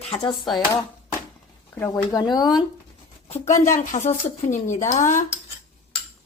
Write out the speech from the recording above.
다졌어요. 그리고 이거는 국간장 5스푼입니다.